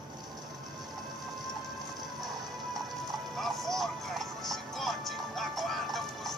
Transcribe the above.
A forca e o chicote aguardam os